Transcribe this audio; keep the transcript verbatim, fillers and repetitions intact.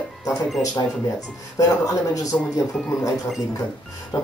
Da fällt mir ein Stein vom Herzen. Wenn auch nur alle Menschen so mit ihren Pokémon in Eintracht leben können. Dann